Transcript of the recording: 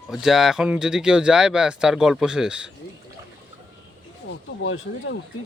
যা এখন যদি কেউ যায় ব্যাস তার গল্প শেষ। অত বয়স হয়ে গেছে, উঠতেই।